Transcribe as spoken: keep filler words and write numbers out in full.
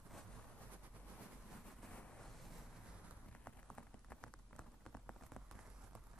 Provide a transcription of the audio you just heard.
(no speech)